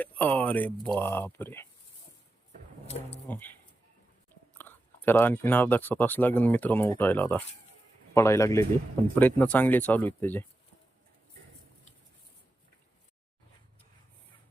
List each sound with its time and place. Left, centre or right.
0.0 s speech: centre
2.8 s speech: left
3.2 s speech: centre